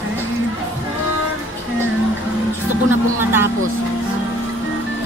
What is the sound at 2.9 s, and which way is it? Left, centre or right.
Speech, centre.